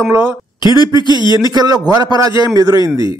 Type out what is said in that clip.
టీడీపీకి ఈ ఎన్నికల్లో ఘోర పరాజయం ఎదురైంది.